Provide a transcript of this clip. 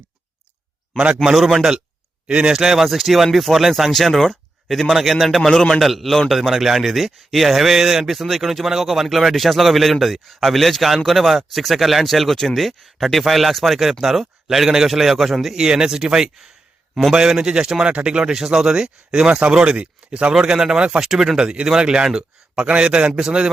మనకు మనూరు మండల్. ఇది National 161B 4 line sanction road. ఇది మనకి ఏంటంటే మనూరు మండల్లో ఉంటుంది మనకి ల్యాండ్ ఇది. ఈ హైవే ఏదైతే కనిపిస్తుందో, ఇక్కడ నుంచి మనకు ఒక 1 కిలోమీటర్ డిస్టెన్స్ లో ఒక విలేజ్ ఉంటుంది. ఆ విలేజ్ కి ఆనుకొని 6 ఎకర్ ల్యాండ్ సేల్కి వచ్చింది. 35 lakhs per acre చెప్తున్నారు. లైట్ గా నెగోషియల్ అయ్యే అవకాశం ఉంది. ఈ NH 65 Mumbai highway నుంచి జస్ట్ మన 30 కిలోమీటర్ డిస్టెన్స్ లో అవుతుంది. ఇది మన సబ్ రోడ్ ఇది. ఈ సబ్ రోడ్ ఏంటంటే మనకి ఫస్ట్ బిట్ ఉంటుంది. ఇది మనకి ల్యాండ్. పక్కన ఏదైతే కనిపిస్తుందో ఇది.